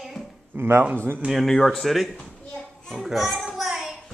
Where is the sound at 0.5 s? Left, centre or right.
Right.